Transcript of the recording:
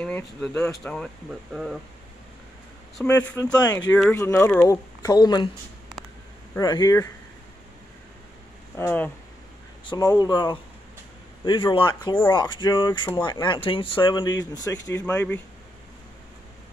Inches of dust on it, but some interesting things. Here's another old Coleman right here. Some old, these are like Clorox jugs from like 1970s and 60s maybe.